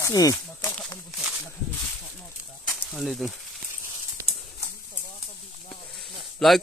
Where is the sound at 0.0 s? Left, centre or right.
Left.